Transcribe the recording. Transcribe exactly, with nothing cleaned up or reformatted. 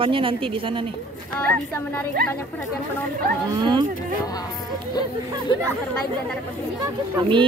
Harapannya nanti di sana nih. Uh, bisa menarik banyak perhatian penonton. Hmm. Yang terbaik di antara kontestan. Amin.